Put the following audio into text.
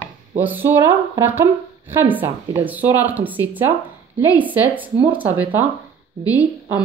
والصورة رقم 5. إذا الصورة رقم 6 ليست مرتبطة بأمر.